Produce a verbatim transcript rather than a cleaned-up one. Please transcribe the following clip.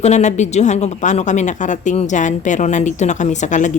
Ko na nabidyohan kung paano kami nakarating dyan, pero nandito na kami sa kalagitnaan.